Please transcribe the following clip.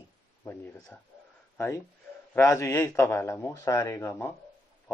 भनिएको छ है। र आज यही तपाईहरुलाई म सारेगम।